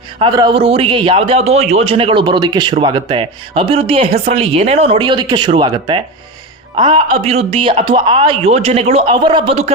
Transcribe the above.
ಆದ್ರೆ ಅವರ ಊರಿಗೆ ಯಾವ್ದ್ಯಾವ್ದೋ ಯೋಜನೆಗಳು ಬರೋದಕ್ಕೆ ಶುರುವಾಗುತ್ತೆ. ಅಭಿವೃದ್ಧಿಯ ಹೆಸರಲ್ಲಿ ಏನೇನೋ ನಡೆಯೋದಕ್ಕೆ ಶುರುವಾಗುತ್ತೆ. ಆ ಅಭಿವೃದ್ಧಿ ಅಥವಾ ಆ ಯೋಜನೆಗಳು ಅವರ ಬದುಕನ್ನು.